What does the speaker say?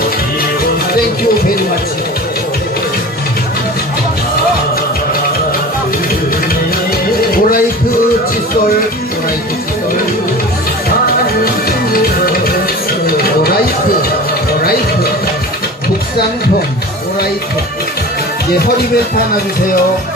Thank you very much. 오라이트 칫솔, 오라이트 칫솔, 오라이트, 오라이트, 국산품, 오라이트. 예, 허리벨트 하나 주세요.